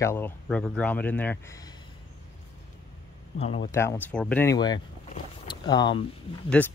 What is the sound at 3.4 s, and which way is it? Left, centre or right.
Speech, left.